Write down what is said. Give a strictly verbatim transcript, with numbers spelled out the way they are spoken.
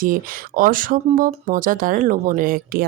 অসম্ভব মজাদার লোভনীয় একটি।